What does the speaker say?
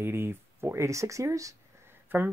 84, 86 years, if I remember.